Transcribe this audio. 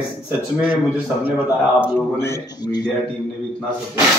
सच में मुझे सबने बताया, आप लोगों ने, मीडिया टीम ने भी इतना सपोर्ट।